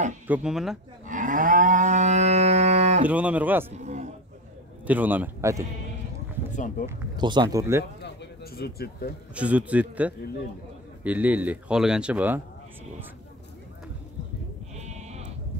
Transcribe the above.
Ko'pmi bundan? Telefon nomeri qo'yasizmi? Telefon nomer ayting. 94 94 337 337 50 50. 50 50. Xohlagancha bu.